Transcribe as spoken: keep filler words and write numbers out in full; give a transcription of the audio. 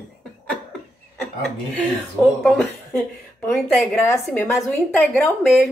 Alguém que zoa. O pão, pão integral é assim mesmo, mas o integral mesmo.